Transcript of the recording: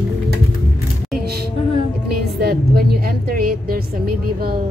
It means that when you enter it, there's a medieval.